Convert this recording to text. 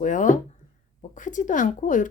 고요. 뭐 크지도 않고.